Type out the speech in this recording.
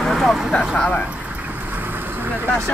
我照出点啥来？这个大。